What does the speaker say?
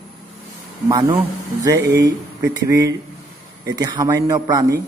মানুহ যে এই পৃথিৱীৰ এটি সামান্য প্ৰাণী।